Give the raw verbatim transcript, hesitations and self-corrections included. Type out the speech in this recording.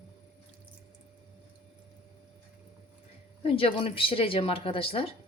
Önce bunu pişireceğim arkadaşlar.